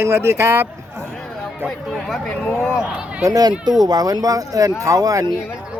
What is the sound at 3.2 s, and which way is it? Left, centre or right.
Speech, right.